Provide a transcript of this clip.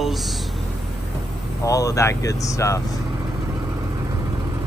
All of that good stuff.